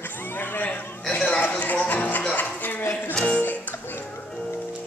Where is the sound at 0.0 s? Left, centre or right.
Left.